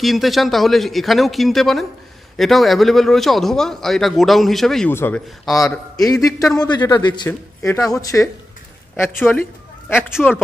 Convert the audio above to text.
কিনতে চান তাহলে এখানেও কিনতে পারেন, এটাও অ্যাভেলেবেল রয়েছে, অথবা এটা গোডাউন হিসেবে ইউজ হবে। আর এই দিকটার মধ্যে যেটা দেখছেন এটা হচ্ছে অ্যাকচুয়াল।